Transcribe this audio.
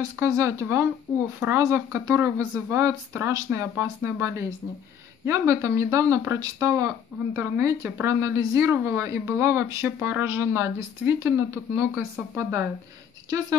Рассказать вам о фразах, которые вызывают страшные и опасные болезни. Я об этом недавно прочитала в интернете, проанализировала и была вообще поражена. Действительно, тут многое совпадает. Сейчас я